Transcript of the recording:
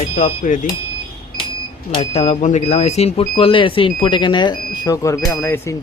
লাইটটা অফ করে দিই, লাইটটা আমরা বন্ধ করলাম। এসি ইনপুট করলে এসি ইনপুট এখানে শো করবে। আমরা এসি।